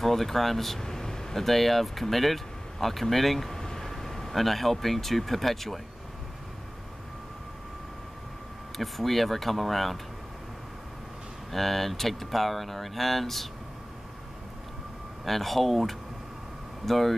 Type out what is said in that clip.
For all the crimes that they have committed, are committing, and are helping to perpetuate. If we ever come around and take the power in our own hands and hold those